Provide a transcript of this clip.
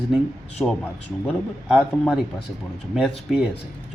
Reasoning 100 માર્ક્સનું, બરાબર? આ તમારી પાસે ભણો છો. Maths PSI.